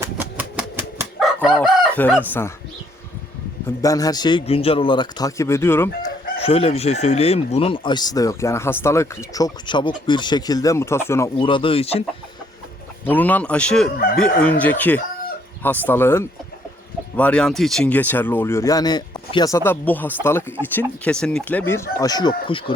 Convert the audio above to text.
Aferin sana. Ben her şeyi güncel olarak takip ediyorum. Şöyle bir şey söyleyeyim. Bunun aşısı da yok. Yani hastalık çok çabuk bir şekilde mutasyona uğradığı için bulunan aşı bir önceki hastalığın varyantı için geçerli oluyor. Yani piyasada bu hastalık için kesinlikle bir aşı yok. Kuş